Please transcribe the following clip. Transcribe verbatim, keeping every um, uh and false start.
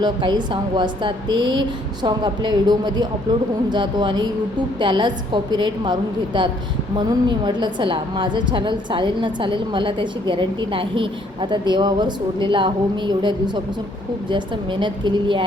काही साँग वाजतात, ते साँग आपल्या व्हिडिओमध्ये अपलोड होऊन जातो आणि यूट्यूब त्यालाच कॉपीराईट मारून घेतात. म्हणून मी म्हटलं चला, माझं चॅनल चालेल ना चालेल मला त्याची गॅरंटी नाही. आता देवावर सोडलेला आहो मी. एवढ्या दिवसापासून खूप जास्त मेहनत केलेली आहे.